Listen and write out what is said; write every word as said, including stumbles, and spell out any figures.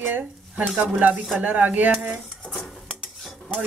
है, हल्का गुलाबी कलर आ गया है। और।